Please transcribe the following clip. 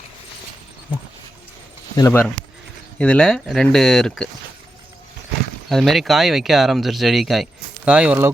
இதில் பாருங்கள், இதில் 2 இருக்குது. அதுமாரி காய் வைக்க ஆரம்பிச்சிருச்சு. செடி காய் ஓரளவுக்கு.